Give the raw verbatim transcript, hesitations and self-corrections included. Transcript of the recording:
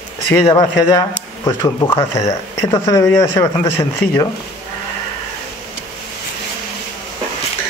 Si ella va hacia allá, pues tú empujas hacia allá. Entonces debería de ser bastante sencillo.